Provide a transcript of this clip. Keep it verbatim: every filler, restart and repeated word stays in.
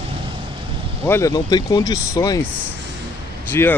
Olha, não tem condições de andar.